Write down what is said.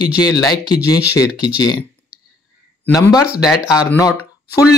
कीजिए, लाइक कीजिए, शेयर कीजिए। Numbers that are not fully